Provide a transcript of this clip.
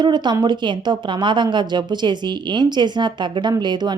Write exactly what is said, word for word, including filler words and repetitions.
తమ్ముడికి ఎంతో ప్రమాదంగా జబ్బు చేసి ఏం చేసినా తగ్గడం లేదు అని.